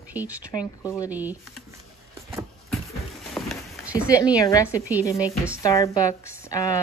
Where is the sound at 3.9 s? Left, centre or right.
Centre.